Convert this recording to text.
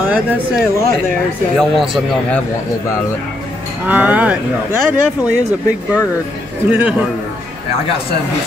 That does say a lot there. So. If y'all want some, y'all can have one little bit of it. All right. That definitely is a big burger. Yeah, I got 7 pieces.